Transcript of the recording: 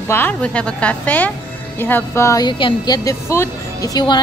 Bar, we have a cafe. You can get the food if you want.